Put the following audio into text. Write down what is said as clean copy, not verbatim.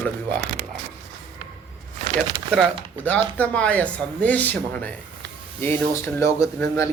വിവാഹങ്ങളാണ്. എത്ര ഉദാത്തമായ സന്ദേശമാണ് ജെയിൻ ഓസ്റ്റൻ ലോകത്തിന്.